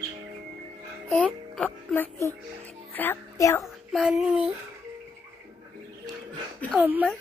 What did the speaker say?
Money, drop your money. Oh my.